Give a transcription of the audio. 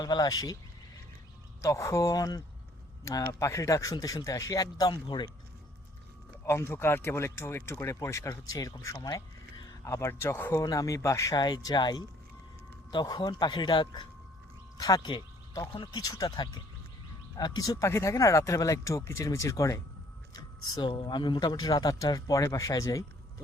সকালবেলা আসি তখন পাখির ডাক শুনতে শুনতে আসি, একদম ভোরে, অন্ধকার কেবল একটু একটু করে পরিষ্কার হচ্ছে এরকম সময়। আবার যখন আমি বাসায় যাই তখন পাখির ডাক থাকে, তখন কিছুটা থাকে, কিছু পাখি থাকে না রাতের বেলা একটু কিচিরমিচির করে। সো আমি মোটামুটি রাত 8টার পরে বাসায় যাই। তো।